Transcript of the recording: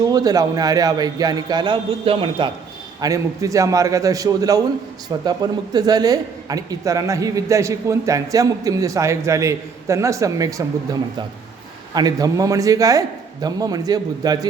शोध लावणाऱ्या वैज्ञानिकाला बुद्ध म्हणतात. आणि मुक्तीच्या मार्गाचा शोध लावून स्वतः पण मुक्त झाले आणि इतरांना ही विद्या शिकवून त्यांच्या मुक्तीमध्ये सहाय्यक झाले, त्यांना सम्यक संबुद्ध म्हणतात. आणि धम्म म्हणजे काय? धम्म म्हणजे बुद्धाची.